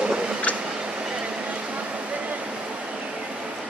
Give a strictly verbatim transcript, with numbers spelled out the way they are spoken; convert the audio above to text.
(no speech)